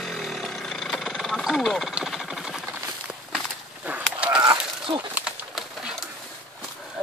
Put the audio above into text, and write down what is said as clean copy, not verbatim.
Fanculo! Su!